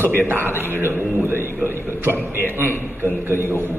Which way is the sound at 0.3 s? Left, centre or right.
Right.